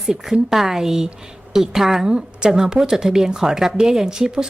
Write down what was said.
10 ขึ้นไป อีกทั้งจำนวนผู้จดทะเบียนขอรับเบี้ยยังชีพผู้